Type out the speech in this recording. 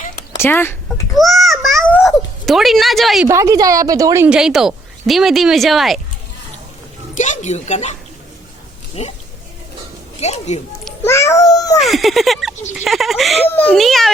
જા, દોડીને ના જવાય, ભાગી જાય. આપે દોડીને જઈ તો ધીમે ધીમે જવાય. ક્યાં ગયું કના? હે? ક્યાં ગયું? નહીં આવે.